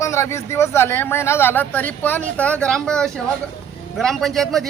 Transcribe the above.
15-20 दिवस झाले, महिना झाला, तरी पण इथं ग्रामसेवक ग्रामपंचायतमध्ये.